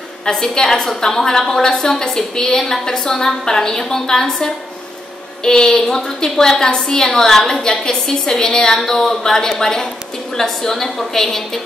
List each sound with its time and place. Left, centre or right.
0.2 s a woman's voice: centre